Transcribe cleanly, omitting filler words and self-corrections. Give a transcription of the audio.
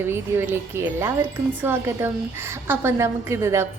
വീഡിയോയിലേക്ക് എല്ലാവർക്കും സ്വാഗതം. അപ്പം നമുക്കിത്.